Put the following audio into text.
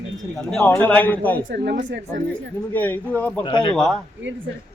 ತುಂಬಾ ಒಳ್ಳೆದಾಗ್ಲಿ ತಾಯಿ. ನಿಮಗೆ ಇದು ಎಲ್ಲ ಬರ್ತಾ ಇಲ್ವಾ?